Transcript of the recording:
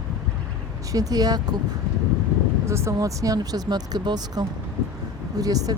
Święty Jakub został umocniony przez Matkę Boską 20.